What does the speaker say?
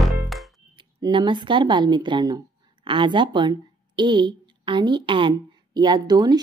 नमस्कार बालमित्रांनो, आज आपण ए आणि ॲन या दोन.